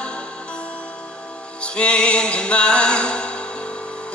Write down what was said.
Spend the night.